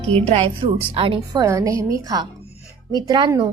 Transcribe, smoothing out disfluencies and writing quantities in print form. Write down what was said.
की ड्रायफ्रूट्स आणि फळं नेहमी खा. मित्रांनो.